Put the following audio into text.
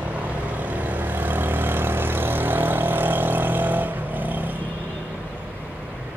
(no speech)